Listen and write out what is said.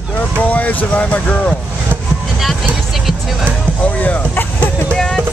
They're boys and I'm a girl. And you're sticking to it. Oh, yeah.